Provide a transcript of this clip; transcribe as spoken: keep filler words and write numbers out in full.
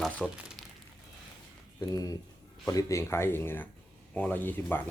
ลาดสด เป็นผลิตเองขายเองเลยนะห่อละยี่สิบบาท.